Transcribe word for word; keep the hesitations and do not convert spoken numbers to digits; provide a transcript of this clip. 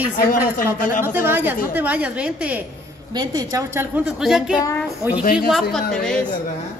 Siempre vamos, Toñita, no te vayas, no te vayas, vente. Vente, echamos chal juntos. Pues ya que, oye, qué guapa te ves. ¿Verdad?